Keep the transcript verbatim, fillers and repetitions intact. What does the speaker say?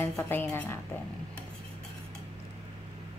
Patayin na natin.